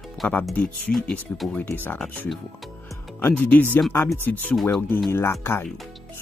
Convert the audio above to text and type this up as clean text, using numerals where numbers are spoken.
Pou kapab detwi espri povrete sa k ap swiv ou a. Ann di dezyèm abitid si w wè w genyen lakay ou.